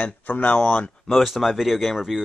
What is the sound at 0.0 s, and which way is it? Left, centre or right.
Speech, left.